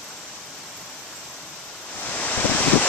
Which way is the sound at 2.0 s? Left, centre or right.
Left.